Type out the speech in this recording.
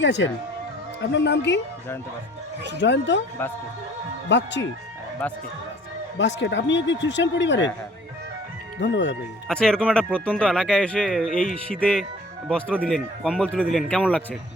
আছেন? আপনার নাম কি? জয়ন্ত বাস্কে। জয়ন্ত বাস্কে। বাগচি। বাস্কে। বাস্কেট। আপনিও কি খ্রিস্টান পরিবারের? হ্যাঁ। ধন্যবাদ আপনাকে। আচ্ছা, এরকম একটা প্রত্যন্ত এলাকায় এসে এই শীতে বস্ত্র দিলেন, কম্বল তুলে দিলেন, কেমন লাগছে?